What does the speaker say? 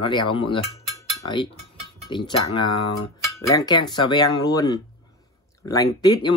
Nó đẹp không mọi người? Đấy, tình trạng leng keng xà beng luôn, lành tít.